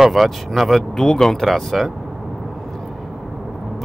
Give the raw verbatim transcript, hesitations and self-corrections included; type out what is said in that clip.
Nawet długą trasę.